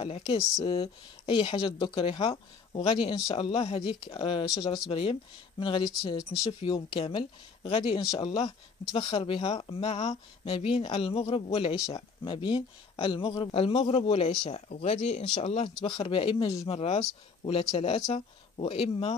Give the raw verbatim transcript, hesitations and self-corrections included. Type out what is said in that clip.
العكس، اي حاجة تذكريها. وغادي ان شاء الله هذيك شجرة مريم من غادي تنشف يوم كامل، غادي ان شاء الله نتبخر بها مع ما بين المغرب والعشاء، ما بين المغرب المغرب والعشاء. وغادي ان شاء الله نتبخر بها اما جوج مرات ولا ثلاثة، واما.